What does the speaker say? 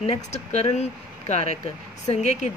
Next करण कारक, संज्ञा के।